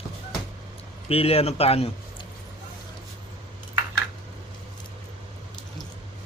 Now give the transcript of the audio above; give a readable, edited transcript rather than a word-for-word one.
P लेन पानी।